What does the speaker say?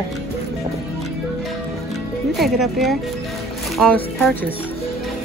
You can't get up there. Oh, it's purchased.